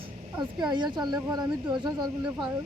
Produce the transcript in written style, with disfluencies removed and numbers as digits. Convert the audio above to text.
আজকে আইয়া চাললে পর আমি 10,000 বলে।